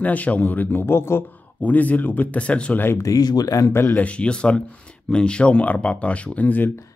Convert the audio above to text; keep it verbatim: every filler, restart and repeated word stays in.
شاومي وريدمي وبوكو، ونزل وبالتسلسل هيبدا يجي، والآن بلش يصل من شاومي أربعتاشر وانزل.